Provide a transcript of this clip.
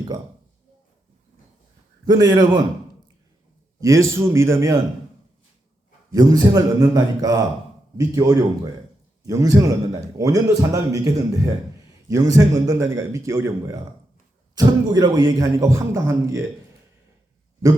그런데 여러분, 예수 믿으면 영생을 얻는다니까 믿기 어려운 거예요. 영생을 얻는다니까. 5년도 산다면 믿겠는데 영생 얻는다니까 믿기 어려운 거야. 천국이라고 얘기하니까 황당한 게.